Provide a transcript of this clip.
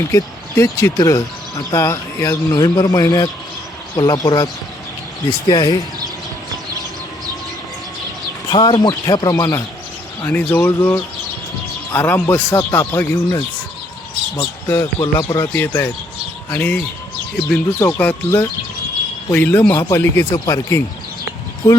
नेमके तेच चित्र आता या नोव्हेंबर महिन्यात कोल्हापुरात दिसते आहे. फार मोठ्या प्रमाणात आणि जवळजवळ आराम बसचा ताफा घेऊनच भक्त कोल्हापुरात येत आहेत आणि हे बिंदू चौकातलं पहिलं महापालिकेचं पार्किंग फुल.